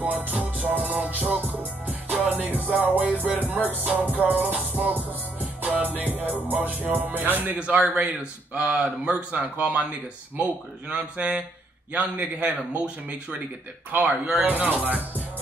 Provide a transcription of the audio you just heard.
Going two-tone on choker. Young niggas always ready to murk some, call them smokers. Young nigga have emotion on me. Young niggas already ready to the murk sign, call my niggas smokers. You know what I'm saying? Young nigga have emotion, make sure they get the car. You already know, like.